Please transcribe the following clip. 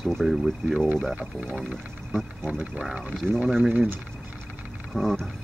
Story with the old apple on the ground. You know what I mean? Huh?